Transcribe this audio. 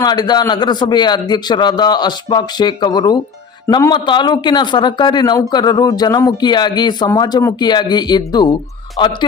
ಮಾತನಾಡಿದ ನಗರಸಭೆಯ ಅಧ್ಯಕ್ಷರಾದ ಅಶ್ಫಾಕ್ ಶೇಖ್ ಅವರು, ನಮ್ಮ ತಾಲೂಕಿನ ಸರಕಾರಿ ನೌಕರರು ಜನಮುಖಿಯಾಗಿ, ಸಮಾಜಮುಖಿಯಾಗಿ ಇದ್ದು.